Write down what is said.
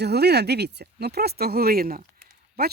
Глина, дивіться, ну просто глина.